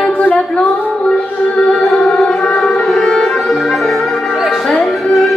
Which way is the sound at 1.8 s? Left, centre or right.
Centre.